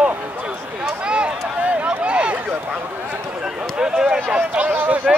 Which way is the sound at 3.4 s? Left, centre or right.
Centre.